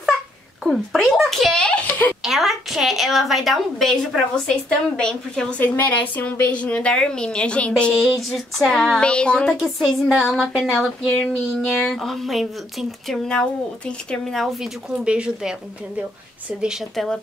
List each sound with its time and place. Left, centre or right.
0.7 s speech: centre
2.2 s a woman's voice: centre
5.6 s a woman's voice: left
8.1 s speech: centre
9.0 s a woman's voice: centre
9.6 s speech: centre
15.0 s speech: centre
16.9 s speech: centre